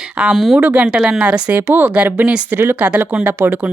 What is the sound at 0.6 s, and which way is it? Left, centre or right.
Speech, right.